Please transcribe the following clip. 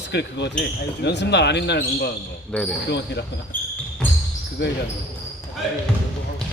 스킬 그거지. 연습 날 아닌 날 농구하는 거. 네네. 그건이랑 그거 얘기하는 거.